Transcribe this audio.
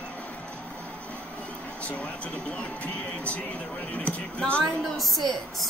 So after the block PAT, they're ready to kick this 9-6.